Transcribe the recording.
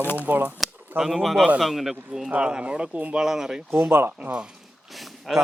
കമുകുമ്പോള. കവുങ്ങിന്റെ കൂമ്പാള, നമ്മളവിടെ കൂമ്പാളാന്ന് പറയും. കൂമ്പാള. ആ. അത്.